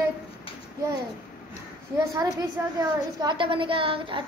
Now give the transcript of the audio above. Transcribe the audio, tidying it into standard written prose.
ये सारे पीस आ गए और इसका आटा बनेगा।